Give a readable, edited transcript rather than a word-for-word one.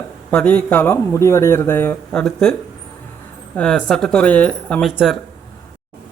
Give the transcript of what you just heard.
பதவிக்காலம் முடிவடைகிறதை அடுத்து சட்டத்துறை அமைச்சர்.